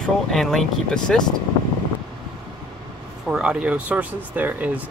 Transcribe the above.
Control and lane keep assist. For audio sources, there is